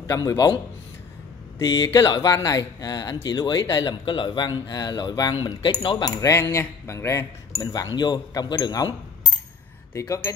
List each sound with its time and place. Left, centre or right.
0.0 s a man's voice: left
2.0 s speech: left
4.0 s speech: left
5.4 s speech: left
6.2 s speech: left
7.6 s speech: left
9.9 s speech: left